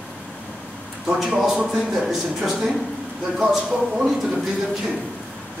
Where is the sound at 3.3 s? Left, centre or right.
Centre.